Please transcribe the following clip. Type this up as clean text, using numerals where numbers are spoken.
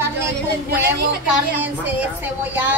Carne con huevo, carne cebollada.